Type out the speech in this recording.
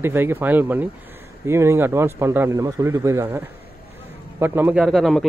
45க்கு final பண்ணி evening advance பண்ணுறேன் அப்படின்னு மாதிரி சொல்லிட்டு போயிருக்காங்க. பட் நமக்கு யாருக்கா நம்ம